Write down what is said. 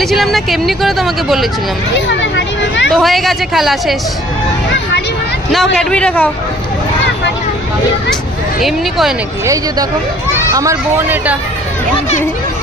বলেছিলাম না, কেমনি করে তোমাকে বলেছিলাম। তো হয়ে গেছে খেলা শেষ। নাও ক্যাডবেরিটা খাও। এমনি করে নাকি? এই যে দেখো আমার বোন এটা।